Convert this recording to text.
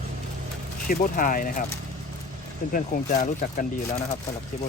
Cable tie นะครับ เพื่อนๆคงจะรู้จักกันดีอยู่แล้วนะครับสำหรับ cable